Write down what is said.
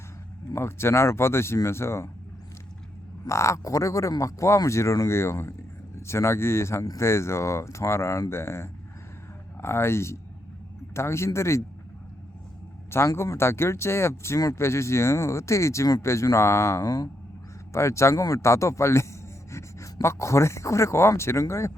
막 전화를 받으시면서 막 고래고래 막 고함을 지르는 거예요. 전화기 상태에서 통화를 하는데, 아이, 당신들이 잔금을 다 결제해야 짐을 빼주지, 어? 어떻게 짐을 빼주나, 어? 빨리 잔금을 다 둬 빨리. 막 고래고래 고함 지른 거예요.